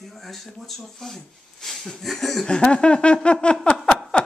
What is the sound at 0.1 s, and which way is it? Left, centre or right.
Speech, centre.